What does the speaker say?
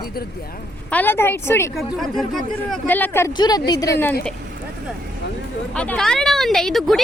ಅಲ್ಲದ ಹೈಟ್ ಸುಡಿ ಇದೆಲ್ಲ ಖರ್ಜೂರದ್ದು ಇದ್ರಿಂದಂತೆ. ಕಾರಣ ಒಂದೇ, ಇದು ಗುಡಿ.